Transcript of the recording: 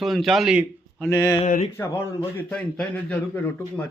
40 અને રિક્ષા ભાડું બધું થઈને 3000 રૂપિયાનો ટૂંકમાં.